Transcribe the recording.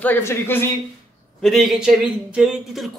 Che facevi così, vedevi che c'avevi dietro il